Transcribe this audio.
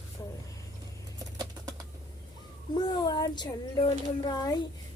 เมื่อวานฉันโดนทำร้าย